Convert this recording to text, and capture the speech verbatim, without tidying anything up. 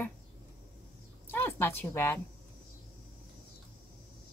That's not too bad.